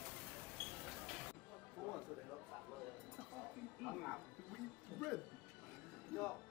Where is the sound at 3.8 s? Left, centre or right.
Centre.